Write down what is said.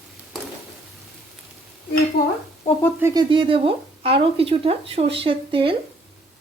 এরপর ওপর থেকে দিয়ে দেব আরও কিছুটা সর্ষের তেল।